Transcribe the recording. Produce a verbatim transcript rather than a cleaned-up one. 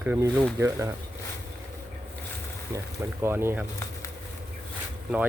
คือมีลูกเยอะนะครับ เนี่ยเหมือนกอนี้ครับ น้อย